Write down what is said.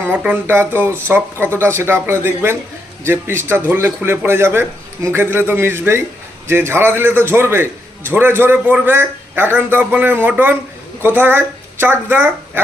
মটনটা তো সফট কতটা সেটা আপনারা দেখবেন, যে পিসটা ধরলে খুলে পড়ে যাবে, মুখে দিলে তো মিশবেই, যে ঝাড়া দিলে তো ঝরবে, ঝরে ঝরে পড়বে। একান্ত আপনের মটন কোথায়? চাকদা।